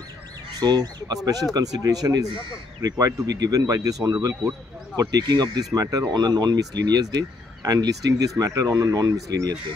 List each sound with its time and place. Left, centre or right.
0.6 s speech: right
5.3 s speech: right
5.7 s speech: right
6.1 s speech: right